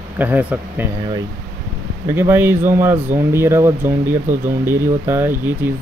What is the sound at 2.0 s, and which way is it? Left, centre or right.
Speech, centre.